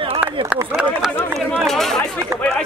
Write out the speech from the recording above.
Ajde, posle. Aj slikamo, aj.